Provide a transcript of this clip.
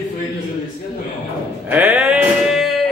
Freitas ali, esquenta não. Ei!